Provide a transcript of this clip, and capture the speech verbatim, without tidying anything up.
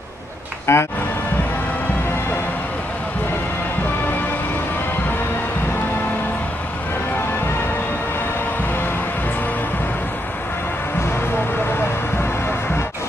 And.